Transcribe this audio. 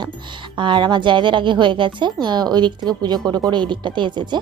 আর আমার জায়েদের আগে হয়ে গেছে, ওই দিক থেকে পুজো করে করে এই দিকটাতে এসেছে।